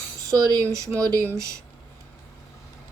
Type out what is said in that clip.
Sorry'ymiş, moriymiş.